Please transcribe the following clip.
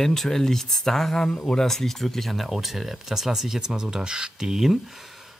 Eventuell liegt es daran oder es liegt wirklich an der Autel-App. Das lasse ich jetzt mal so da stehen.